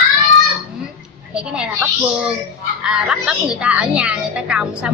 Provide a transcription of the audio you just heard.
Thì cái này là bắp vườn, bắp người ta ở nhà người ta trồng xong.